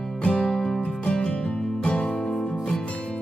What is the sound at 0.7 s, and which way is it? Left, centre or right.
Music, left.